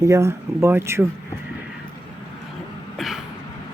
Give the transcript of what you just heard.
Я бачу.